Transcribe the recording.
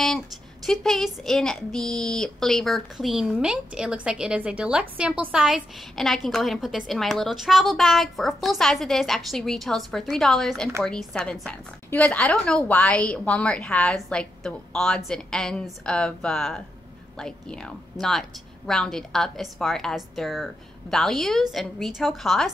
Toothpaste in the flavor Clean Mint. It looks like it is a deluxe sample size, and I can go ahead and put this in my little travel bag. For a full size of this, actually retails for $3.47. You guys, I don't know why Walmart has like the odds and ends of like, you know, not rounded up as far as their values and retail costs.